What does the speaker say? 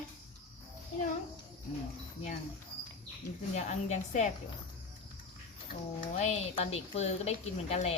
พี่น้อง ยังแซ่บอยู่ โอ้ย ตอนเด็กเฟอร์ก็ได้กินเหมือนกันแหละ